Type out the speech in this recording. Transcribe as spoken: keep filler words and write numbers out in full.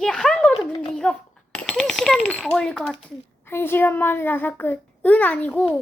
이게 하는 것보다 문제. 이거 한 시간도 더 걸릴 것 같은. 한 시간 만에 나사 끝. 은 아니고.